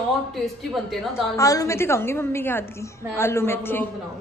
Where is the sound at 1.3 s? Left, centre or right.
Centre.